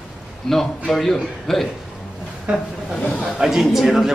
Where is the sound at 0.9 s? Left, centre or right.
Centre.